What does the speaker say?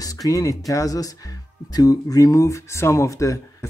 Screen, it tells us to remove some of the